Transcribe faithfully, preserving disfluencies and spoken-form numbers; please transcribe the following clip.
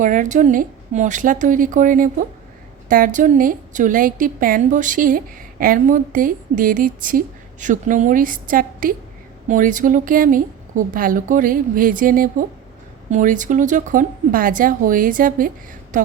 করার জন্যে মশলা তৈরি করে নেব। তার জন্যে চুলায় একটি প্যান বসিয়ে এর মধ্যেই দিয়ে দিচ্ছি শুকনো মরিচ চারটি। মরিচগুলোকে আমি খুব ভালো করে ভেজে নেব। মরিচগুলো যখন ভাজা হয়ে যাবে।